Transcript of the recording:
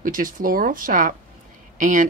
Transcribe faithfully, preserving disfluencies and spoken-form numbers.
which is Floral Shoppe, and